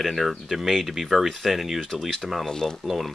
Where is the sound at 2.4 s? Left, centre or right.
Centre.